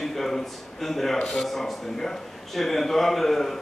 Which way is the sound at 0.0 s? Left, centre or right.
Centre.